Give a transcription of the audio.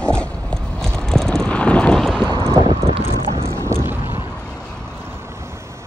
(no speech)